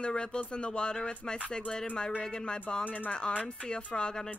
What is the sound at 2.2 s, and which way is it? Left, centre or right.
Speech, left.